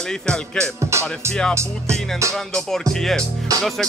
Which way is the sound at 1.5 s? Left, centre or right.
Right.